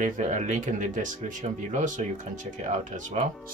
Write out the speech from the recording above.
Leave a link in the description below so you can check it out as well.